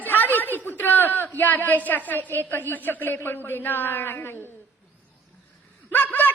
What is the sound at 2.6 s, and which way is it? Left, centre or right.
A man's voice, left.